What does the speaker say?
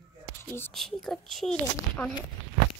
She's Chica cheating on him.